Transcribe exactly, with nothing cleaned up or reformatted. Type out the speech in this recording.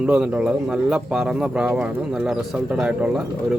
കൊണ്ടുവന്നിട്ടുള്ളത്. നല്ല പറന്ന പ്രാവാണ്, നല്ല റിസൾട്ടഡ് ആയിട്ടുള്ള ഒരു.